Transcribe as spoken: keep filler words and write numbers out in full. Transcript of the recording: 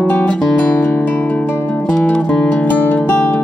(no speech)